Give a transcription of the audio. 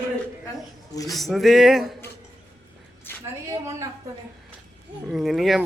ಸುದಿ. ನನಗೆ ಮಣ್ಣಾಗ್ತದೆ. ನಿನಗೆ.